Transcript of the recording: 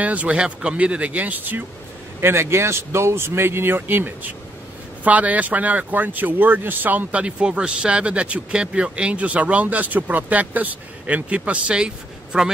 We have committed against you and against those made in your image. Father, I ask right now, according to your word in Psalm 34, verse 7, that you camp your angels around us to protect us and keep us safe from